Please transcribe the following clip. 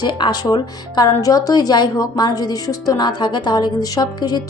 আসল, কারণ যতই যাই হোক মানুষ যদি সুস্থ না থাকে তাহলে কিন্তু সব কিছুই।